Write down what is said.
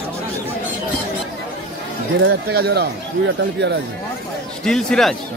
1500 টাকা জোড়া, 20 টাকা পেয়ার আছে। স্টিল সিরাজ।